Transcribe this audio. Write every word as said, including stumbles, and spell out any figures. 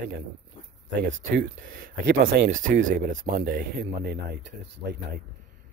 Thinking, I think it's two. I keep on saying it's Tuesday, but it's Monday. Monday night. It's late night.